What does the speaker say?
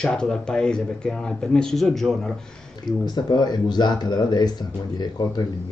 Dal paese perché non ha il permesso di soggiorno. Questa però è usata dalla destra, come dire, colpa.